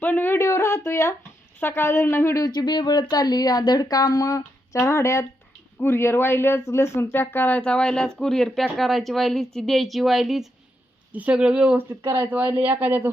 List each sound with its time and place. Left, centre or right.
0.0 s speech: left
0.3 s speech: left
2.4 s speech: left
4.8 s speech: left
7.6 s speech: centre
11.1 s speech: centre
11.8 s speech: right